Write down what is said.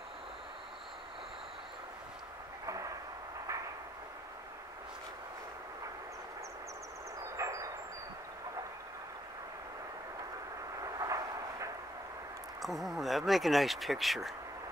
Oh, that'd make a nice picture.